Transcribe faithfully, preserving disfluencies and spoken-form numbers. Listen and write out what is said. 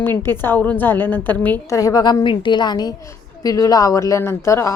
मिंटीचं आवरून झाल्यानंतर मी तर हे बघा, मिंटीला आणि पिलूला आवरल्यानंतर.